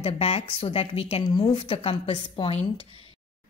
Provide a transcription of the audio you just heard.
The back so that we can move the compass point.